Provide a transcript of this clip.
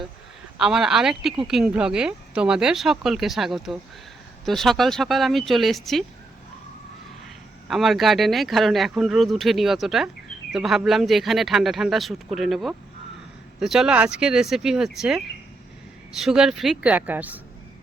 আমার আরেকটি কুকিং ব্লগে তোমাদের সকলকে স্বাগত। তো সকাল সকাল আমি চলে এসেছি আমার গার্ডেনে, কারণ এখন রোদ উঠেনি অতটা। তো ভাবলাম যে এখানে ঠান্ডা ঠান্ডা শ্যুট করে নেব। তো চলো, আজকের রেসিপি হচ্ছে sugar free crackers.